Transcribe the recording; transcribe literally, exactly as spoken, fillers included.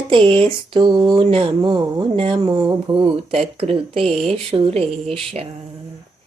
ತೇಸ್ತು ನಮೋ ನಮೋ ಭೂತಕೃತೆ Suresh.